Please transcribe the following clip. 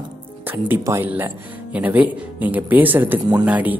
கண்டிப்பாக இல்லை. எனவே நீங்கள் பேசுகிறதுக்கு முன்னாடி